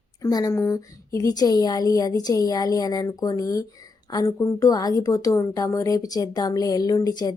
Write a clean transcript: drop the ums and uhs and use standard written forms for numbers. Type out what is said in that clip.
మనము ఇది చేయాలి, అది చేయాలి అని అనుకుంటూ ఆగిపోతూ ఉంటాము. రేపు చేద్దాంలే, ఎల్లుండి చేద్దాం.